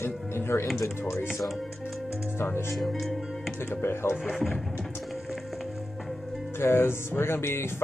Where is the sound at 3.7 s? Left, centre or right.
Left.